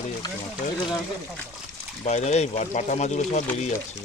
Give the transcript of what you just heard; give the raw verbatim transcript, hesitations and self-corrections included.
বাইরে এই বাটা মাছগুলো সব বেরিয়ে যাচ্ছে।